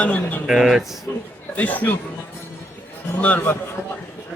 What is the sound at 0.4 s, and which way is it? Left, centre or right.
Speech, centre.